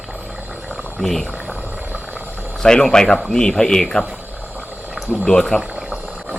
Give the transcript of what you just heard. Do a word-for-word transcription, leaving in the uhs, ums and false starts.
นี่ ใส่ลงไปครับ นี่พระเอกครับ ลูกโดดครับ